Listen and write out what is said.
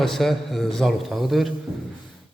Isə zal otağıdır.